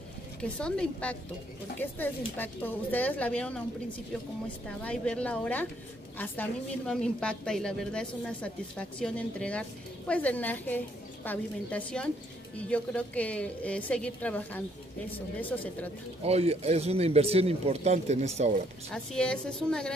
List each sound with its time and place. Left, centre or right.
0.4 s a woman's voice: centre
4.8 s a woman's voice: centre
16.3 s speech: right
19.1 s a woman's voice: centre